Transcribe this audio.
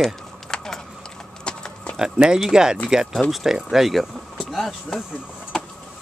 Now you got it. You got the whole step. There you go. Nice looking.